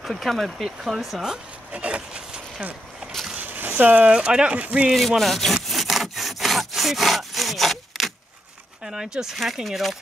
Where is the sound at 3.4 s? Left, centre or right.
Right.